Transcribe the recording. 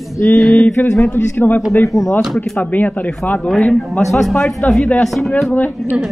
E infelizmente ele disse que não vai poder ir com nós porque tá bem atarefado hoje, mas faz parte da vida, é assim mesmo, né?